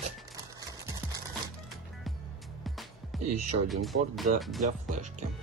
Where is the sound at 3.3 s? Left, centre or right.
Right.